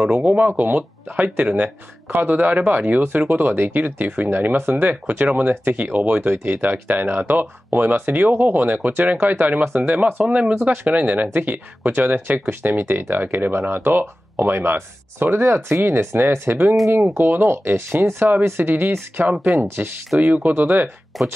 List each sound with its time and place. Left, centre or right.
0.0 s speech: centre
6.4 s speech: right
10.2 s speech: centre
10.6 s speech: right
13.5 s speech: right
21.1 s speech: centre